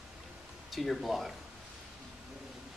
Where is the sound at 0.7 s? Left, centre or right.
Centre.